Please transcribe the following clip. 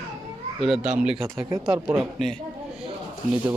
ওইটার দাম লেখা থাকে, তারপর আপনি নিতে।